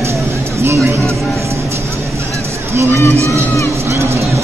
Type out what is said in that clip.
Logan, Louisa, Idaho.